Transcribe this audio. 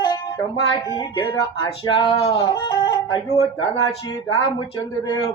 તમારી ઘેર આશા. અયોધ્યાના શ્રી રામચંદ્ર.